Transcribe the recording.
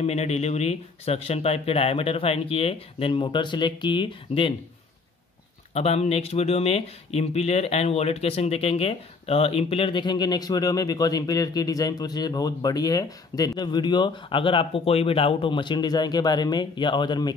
मैंने delivery suction pipe के diameter find किए, then motor select की। Then अब हम नेक्स्ट वीडियो में impeller and wallet casing देखेंगे, इम्पिलर देखेंगे नेक्स्ट वीडियो में, because impeller की डिज़ाइन प्रोसीजर बहुत बड़ी है। Then video अगर आपको कोई भी डाउट हो मशीन डिज़ाइन के बारे में या अदर।